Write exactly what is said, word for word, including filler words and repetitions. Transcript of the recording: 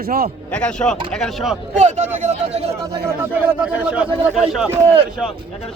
এগারোশো এগারোশো। এগারোশো এগারোশো এগারোশো।